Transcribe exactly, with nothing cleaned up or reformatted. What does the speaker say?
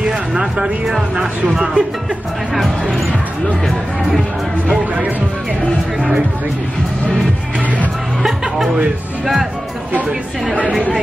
Nataria Nacional. I have to. Look at it. Oh, can I get some of that? Yeah, sure. Thank you, thank you. Always. You got the focus in and everything.